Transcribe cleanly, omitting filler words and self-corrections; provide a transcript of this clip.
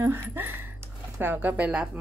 เราก็ไปรับ